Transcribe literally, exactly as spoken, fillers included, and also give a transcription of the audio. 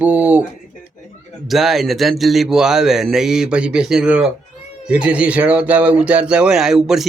જાય ને ત્રણ લીપો આવે ને એ પછી પેસેન્જરો હેઠેથી ચડાવતા હોય, ઉતારતા હોય ને આ ઉપરથી.